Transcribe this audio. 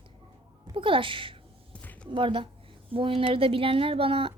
Bu kadar. Bu arada bu oyunları da bilenler bana.